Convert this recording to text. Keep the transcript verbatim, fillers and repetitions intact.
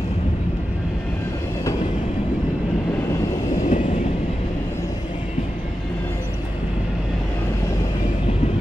(no speech)